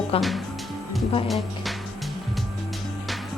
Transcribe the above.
কান বা এক।